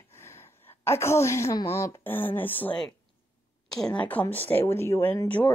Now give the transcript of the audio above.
I call him up and it's like, can I come stay with you and George?